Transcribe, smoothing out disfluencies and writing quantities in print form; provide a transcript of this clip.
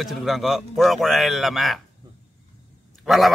வச்சிருக்கிறாங்க. குழ குழ இல்லாம. வள.